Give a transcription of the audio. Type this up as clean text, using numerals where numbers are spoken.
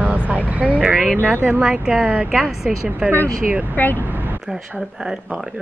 I was like, her. There ain't nothing like a gas station photo shoot. Brody. Fresh out of bed. Oh,